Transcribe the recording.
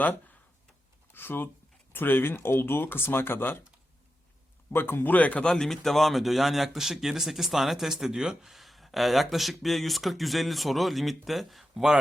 Şu türevin olduğu kısma kadar. Bakın, buraya kadar limit devam ediyor. Yani yaklaşık 7-8 tane test ediyor. Yaklaşık bir 140-150 soru limitte var.